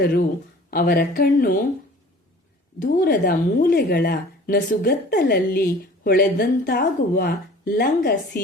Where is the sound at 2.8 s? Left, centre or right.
Left.